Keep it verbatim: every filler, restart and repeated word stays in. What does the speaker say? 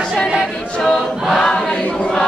שנגיד.